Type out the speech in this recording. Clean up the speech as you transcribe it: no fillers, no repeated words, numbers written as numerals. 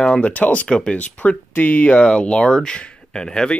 The telescope is pretty large and heavy.